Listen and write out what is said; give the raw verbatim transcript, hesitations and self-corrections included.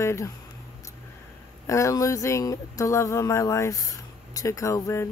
And then losing the love of my life to COVID.